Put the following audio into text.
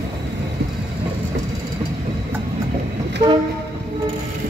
(no speech)